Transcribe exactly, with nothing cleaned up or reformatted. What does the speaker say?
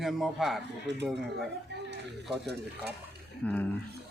เงินหมอผาดไปเบิ่งแล้วก็เขาจะจะกลับ อืม